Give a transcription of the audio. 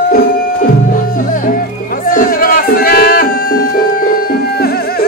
まっすぐ。